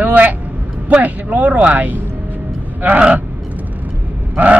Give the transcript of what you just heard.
Wek. Weh, loro ae. Ah.